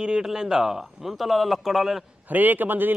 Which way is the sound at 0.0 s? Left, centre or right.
Centre.